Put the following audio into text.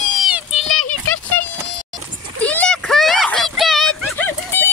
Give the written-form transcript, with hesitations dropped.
Dille hygger sig. Dille kører igen.